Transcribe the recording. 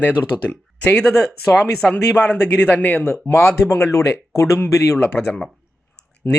നേതൃത്വത്തിൽ. ചെയ്തത് സ്വാമി സന്ദീപാനന്ദഗിരി തന്നെയെന്ന് മാധ്യമങ്ങളിലൂടെ കൊടുമ്പിരിയുള്ള പ്രചരണം.